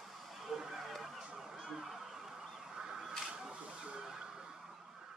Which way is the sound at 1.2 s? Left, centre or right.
Centre.